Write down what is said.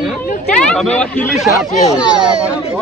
Amewakilisha.